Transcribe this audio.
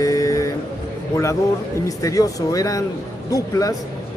Volador y Misterioso eran duplas.